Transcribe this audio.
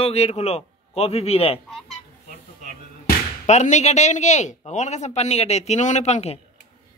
Gate खोलो, coffee P रहे। पर नहीं कटे इनके, भगवान का सब पर नहीं कटे, तीनों ने पंख है।